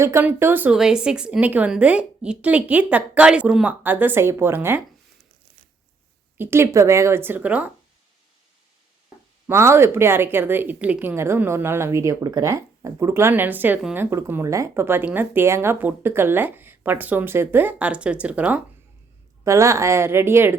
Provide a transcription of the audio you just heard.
Welcome to சுவை 6. இன்றைக்கி வந்து இட்லிக்கு தக்காளி குருமா அதை செய்ய போகிறோங்க. இட்லி இப்போ வேக வச்சுருக்குறோம். மாவு எப்படி அரைக்கிறது இட்லிக்குங்கிறது இன்னொரு நாள் நான் வீடியோ கொடுக்குறேன். அது கொடுக்கலான்னு நினச்சே இருக்குங்க, கொடுக்க முடியல. இப்போ பார்த்திங்கன்னா தேங்காய், பொட்டுக்கடல, பட்டை சோம்பு சேர்த்து அரைச்சி வச்சுருக்குறோம். இப்போல்லாம் ரெடியாக எடுத்து.